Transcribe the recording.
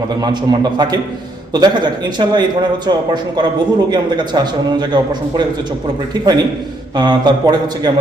আমাদের মান সম্মানটা থাকে। তো দেখা যাক ইনশাল্লাহ। এই ধরনের হচ্ছে অপারেশন করা বহু রোগী আমাদের কাছে আসে, অন্য জায়গায় অপারেশন করে হচ্ছে চোখ পুরোপুরি ঠিক হয়নি, তারপরে হচ্ছে কি আমরা।